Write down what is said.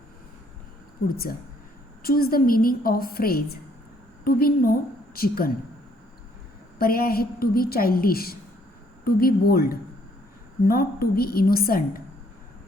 पुढचं, Choose the meaning of phrase "to be no chicken". पर्याय आहेत to be childish, to be bold, not to be innocent.